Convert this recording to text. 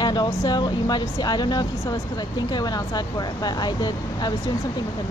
And also, you might have seen, I don't know if you saw this because I think I went outside for it, but I was doing something with a